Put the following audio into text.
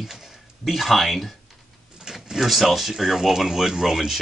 Behind your cell or your Wovenwood Roman